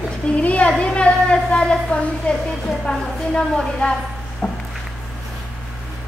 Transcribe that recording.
Tigrilla, dime dónde está el escondite de Peter Pan, si no morirás.